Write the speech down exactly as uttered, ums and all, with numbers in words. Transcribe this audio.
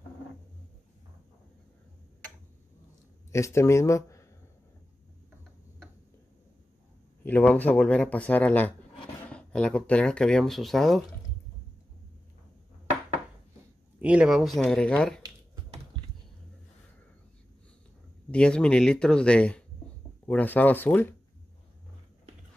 Este mismo. Y lo vamos a volver a pasar a la, a la coctelera que habíamos usado. Y le vamos a agregar diez mililitros de Curazao azul.